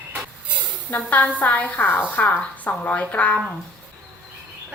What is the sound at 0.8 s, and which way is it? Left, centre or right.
A woman's voice, left.